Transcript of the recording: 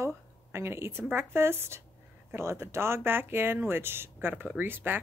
I'm gonna eat some breakfast. Gotta let the dog back in, which gotta put Reese back.